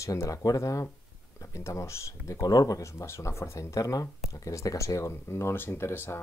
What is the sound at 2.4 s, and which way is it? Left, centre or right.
Speech, left.